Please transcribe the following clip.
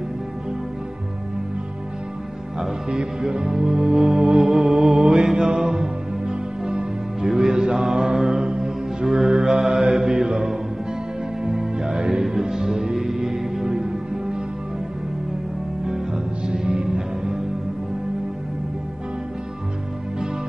I'll keep going on to his arms where I belong, guided safely an unseen hand.